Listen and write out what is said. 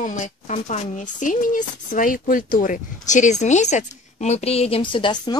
Мы компании Семинис свои культуры. Через месяц мы приедем сюда снова.